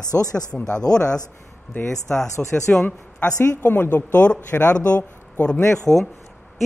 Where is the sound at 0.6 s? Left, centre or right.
Left.